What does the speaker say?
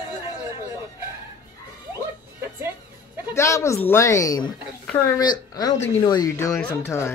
What? That's it? That was lame. Kermit, I don't think you know what you're doing sometimes.